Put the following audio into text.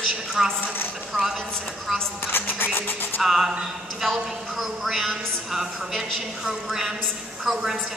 Across the province and across the country, developing programs, prevention programs, programs to